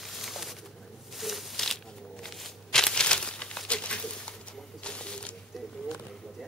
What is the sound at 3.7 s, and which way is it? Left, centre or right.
Pigeon, left.